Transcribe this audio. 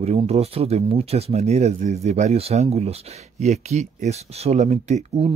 Un rostro de muchas maneras, desde varios ángulos, y aquí es solamente uno.